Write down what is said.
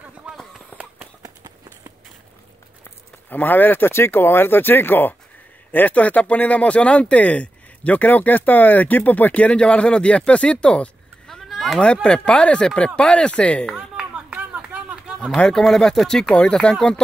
Vamos a ver estos chicos, vamos a ver estos chicos. Esto se está poniendo emocionante. Yo creo que este equipo pues quieren llevarse los 10 pesitos. Vamos a ver, prepárese, prepárese. Vamos a ver cómo les va a estos chicos. Ahorita están con todo.